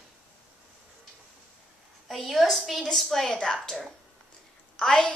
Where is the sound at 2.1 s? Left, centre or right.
Centre.